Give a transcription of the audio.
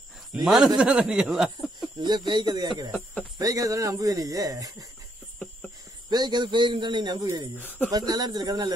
மனுஷன் எல்லாம். நீ பேய் கதை கேட்கிற, பேய் கதை சொன்னா நம்புவே நீ? பேய் கதை பேய்க்குன்னு நீ நம்புவே நீ? ஃபர்ஸ்ட் நல்லா இருந்துச்சு கதை, நல்லா.